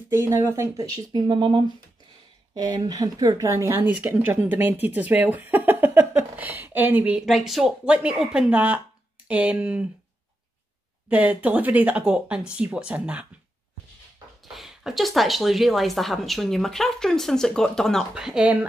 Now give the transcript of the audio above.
Day now, I think, that she's been with my mum. And poor Granny Annie's getting driven demented as well. Anyway, right, so let me open that, the delivery that I got, and see what's in that. I've just actually realised I haven't shown you my craft room since it got done up.